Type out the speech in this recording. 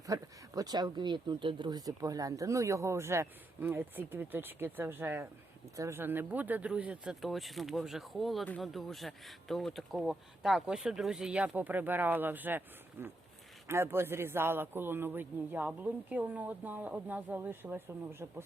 Почав квітнути, друзі, погляньте. Ну, його вже ці квіточки, це вже не буде, друзі, це точно, бо вже холодно дуже. То такого. Так, ось, друзі, я поприбирала вже, позрізала колоновидні яблуньки, воно одна залишилась, воно вже.